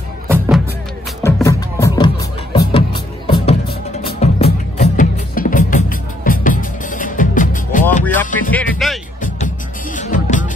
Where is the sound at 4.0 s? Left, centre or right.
Centre.